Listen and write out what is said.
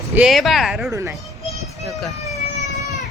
ए बाळा, रडू नाही. हो का?